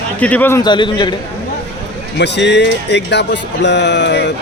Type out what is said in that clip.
कितीपासून चालू आहे तुमच्याकडे? म्हशी 1.10 पासून आपला.